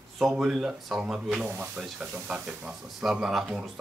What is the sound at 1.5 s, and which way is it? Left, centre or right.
Speech, right.